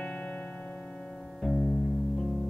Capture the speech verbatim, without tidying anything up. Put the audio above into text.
(no speech)